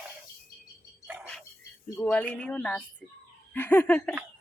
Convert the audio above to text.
গোয়ালিনীও নাচছে।